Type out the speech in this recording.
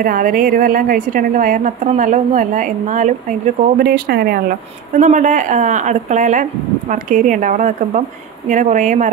രാവിലെ എരിവെല്ലാം കഴിച്ചിട്ടുണ്ടെങ്കിൽ വയറിന് അത്ര നല്ലതൊന്നുമല്ല, എന്നാലും അതിന്റെ ഒരു കോമ്പിനേഷൻ അങ്ങനെയാണല്ലോ. ഇത് നമ്മുടെ അടുക്കളയിലെ വർക്ക് ഏരിയ ഉണ്ട്. അവിടെ നിൽക്കുമ്പം ഇങ്ങനെ കുറേ.